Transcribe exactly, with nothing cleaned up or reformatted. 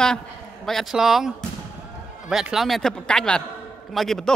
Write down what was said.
វាយអត់ឆ្លង វាយអត់ឆ្លងមានធ្វើប្រកាច់បាទកុំឲ្យគេបន្ទោស។